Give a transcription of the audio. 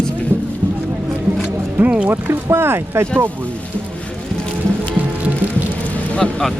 Ну, відкривай, хай пробують. А,